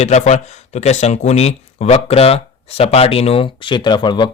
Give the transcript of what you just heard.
ક્ષેત્રફળ? તો કે શંકુની વક્ર સપાટીનું ક્ષેત્રફળ.